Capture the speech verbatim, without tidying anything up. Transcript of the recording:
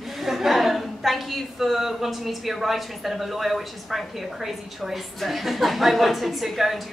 Um, thank you for wanting me to be a writer instead of a lawyer, which is frankly a crazy choice, but I wanted to go and do